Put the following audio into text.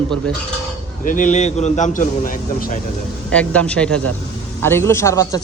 পড়বে? এটা নিলে কোনো দাম চলবো না, একদম 60,000। একদম 60,000। আর এগুলো ষাঁড় বাচ্চা।